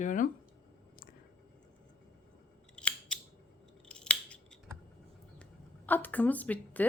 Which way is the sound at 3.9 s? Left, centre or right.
Centre.